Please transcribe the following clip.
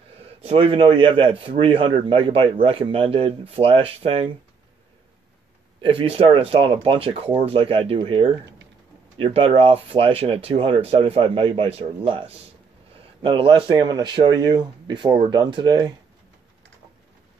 So even though you have that 300 megabyte recommended flash thing, if you start installing a bunch of cores like I do here, you're better off flashing at 275 megabytes or less. Now the last thing I'm going to show you before we're done today.